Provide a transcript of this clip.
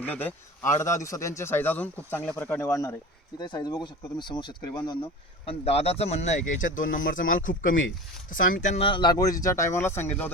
होते. 8-10 दिवसात यांची साईज अजून खूप चांगल्या प्रकारे वाढणार आहे. इथे साईज बघू शकता तुम्ही समोर शेतकरी बांधवांनो. पण दादाचं म्हणणं आहे की याच्यात 2 नंबरचा माल खूप कमी आहे. तसं आम्ही त्यांना लागवडीच्या टायमाला सांगितलं होतं.